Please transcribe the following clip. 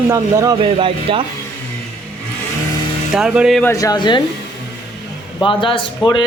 দাম দর হবে এই বাইকটা। তারপরে এবার আসেন বাজাজ 4।